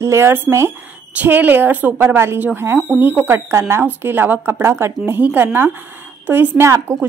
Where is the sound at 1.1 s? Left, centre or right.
Centre.